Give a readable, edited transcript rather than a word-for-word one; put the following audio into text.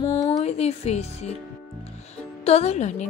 Muy difícil. Todos los niños.